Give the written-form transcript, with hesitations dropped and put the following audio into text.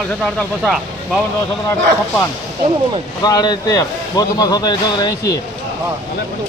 47, 48, 50, 52, 54, 56, 58, 13, 72, 70, 78, 80.